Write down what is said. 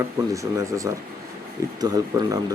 কন্ডিশনে আছে স্যার, একটু হেল্প করেন আমরা।